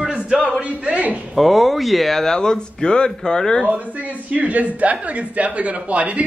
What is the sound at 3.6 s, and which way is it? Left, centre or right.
Speech, right.